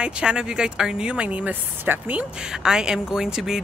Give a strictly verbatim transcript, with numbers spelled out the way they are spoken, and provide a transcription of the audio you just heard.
My channel. If you guys are new, my name is Stephanie. I am going to be